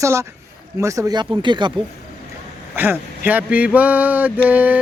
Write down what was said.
चला, मस्तपैकी आपण केक कापू. Happy birthday.